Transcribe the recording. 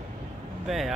Beh,